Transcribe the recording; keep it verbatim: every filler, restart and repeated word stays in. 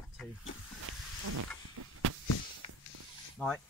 Two. Night.